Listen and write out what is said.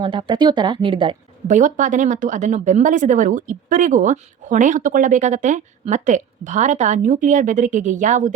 ಪ್ರತ್ಯುತ್ತರ ನೀಡಿದ್ದಾರೆ. ಭಯೋತ್ಪಾದನೆ ಮತ್ತು ಅದನ್ನು ಬೆಂಬಲಿಸಿದವರು ಇಬ್ಬರಿಗೂ ಹೊಣೆ ಹೊತ್ತುಕೊಳ್ಳಬೇಕಾಗತ್ತೆ. ಮತ್ತೆ ಭಾರತ ನ್ಯೂಕ್ಲಿಯರ್ ಬೆದರಿಕೆಗೆ ಯಾವುದೇ.